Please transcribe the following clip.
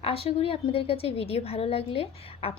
আশা করি আপনাদের কাছে ভিডিও ভালো লাগলে।